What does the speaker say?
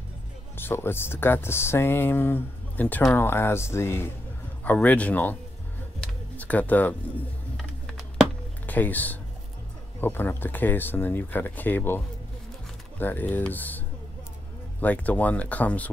So it's got the same internal as the original. It's got the case. Open up the case, and then you've got a cable that is like the one that comes